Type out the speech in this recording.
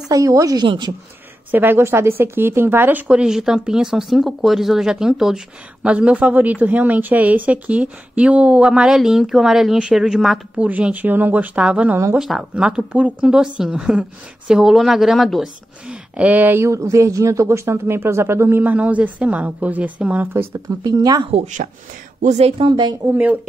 Sair hoje, gente. Você vai gostar desse aqui. Tem várias cores de tampinha, são 5 cores, eu já tenho todos. Mas o meu favorito realmente é esse aqui. E o amarelinho, que o amarelinho é cheiro de mato puro, gente. Eu não gostava, não, não gostava. Mato puro com docinho. Você rolou na grama doce. E o verdinho eu tô gostando também pra usar pra dormir, mas não usei essa semana. O que eu usei essa semana foi essa tampinha roxa. Usei também o meu